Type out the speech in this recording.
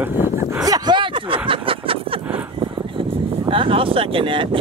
Factory! I'll second that.